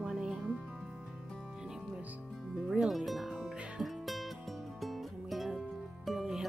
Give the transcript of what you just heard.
1 a.m. and it was really loud. And we have really